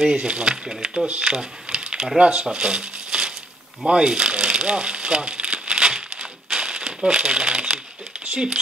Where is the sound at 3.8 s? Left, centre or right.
Right.